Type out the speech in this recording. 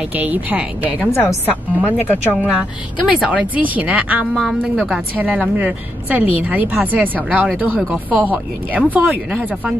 幾平嘅，咁就15蚊一個鐘啦。咁其實我哋之前咧啱啱拎到架車咧，諗住即係練下啲泊車嘅時候咧，我哋都去過科學園嘅。咁科學園咧佢就分。